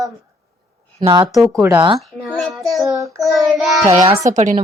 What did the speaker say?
నాతో కూడా నాతో కూడా ప్రయాసపడిన.